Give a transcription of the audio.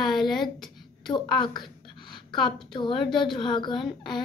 To capture the dragon.